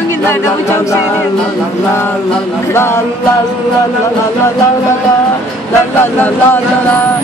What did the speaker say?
Günlerde bu çok şey değil. La la la la la la la la la la la la la la la.